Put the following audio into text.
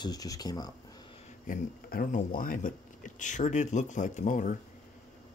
Just came out. And I don't know why, but it sure did look like the motor.